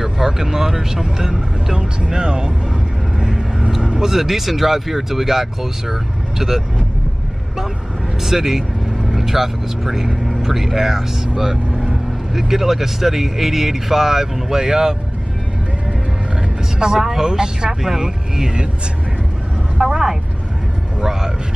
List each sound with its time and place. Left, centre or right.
0.0 s speech: centre
1.8 s speech: right
3.2 s vehicle: right
4.0 s speech: centre
8.2 s speech: centre
11.7 s vehicle: right
12.4 s speech: centre
16.8 s speech: centre
19.8 s speech: right
21.0 s a sound: centre